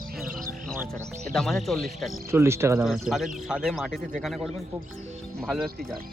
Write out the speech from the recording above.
আমার চারা এর দাম আছে 40 টাকা। 40 টাকা দাম আছে। ছাদে মাটিতে যেখানে করবেন খুব ভালো একটি জাত।